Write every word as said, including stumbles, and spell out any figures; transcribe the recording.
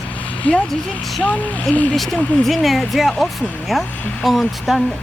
Ja, sie sind schon in bestimmten Sinne sehr offen, ja. Und dann